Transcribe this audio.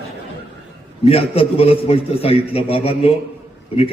मी आता तुम्हाला स्पष्ट सांगितलं बाबांनो, तुम्ही.